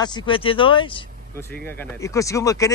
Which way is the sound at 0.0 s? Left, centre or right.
Centre.